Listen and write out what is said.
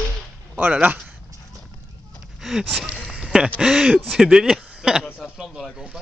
Oh là là. C'est délire. Ça flambe dans la campagne.